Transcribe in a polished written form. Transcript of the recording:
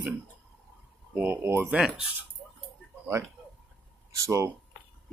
Or advanced, right? So.